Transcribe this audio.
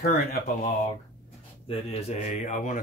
Current Epilog that is a, I want to